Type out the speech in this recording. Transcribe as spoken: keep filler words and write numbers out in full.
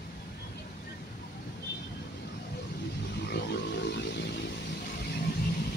(no speech)